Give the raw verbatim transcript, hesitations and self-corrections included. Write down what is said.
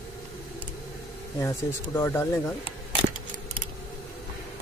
यहाँ से screw driver डालने का।